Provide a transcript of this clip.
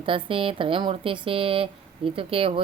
तसे त्रयमूर्तीसे इतुके.